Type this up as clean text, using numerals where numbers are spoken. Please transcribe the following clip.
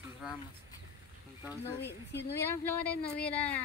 Sus ramas. Entonces, Si no hubieran flores, no hubiera.